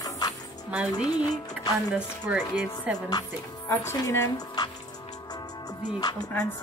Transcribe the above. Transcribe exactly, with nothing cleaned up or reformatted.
Malik underscore eight seven six. Actually, name Vehicle and.